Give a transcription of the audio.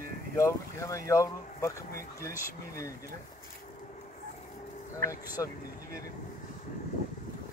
Hemen yavru bakımı gelişimiyle ilgili hemen kısa bir bilgi vereyim.